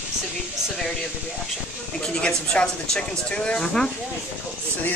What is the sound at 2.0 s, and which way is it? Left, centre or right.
Speech, centre.